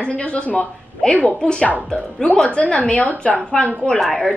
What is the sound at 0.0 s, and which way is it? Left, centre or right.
A woman's voice, left.